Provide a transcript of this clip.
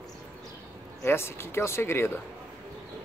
Esse aqui que é o segredo.